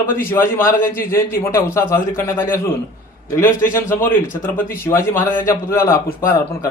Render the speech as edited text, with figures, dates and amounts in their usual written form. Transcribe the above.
छत्रपती शिवाजी महाराजांची जयंती मोठ्या उत्साहात साजरी करण्यात आली असून रेल्वे स्टेशन समोरील छत्रपती शिवाजी महाराजांच्या पुतळ्याला पुष्पहार अर्पण.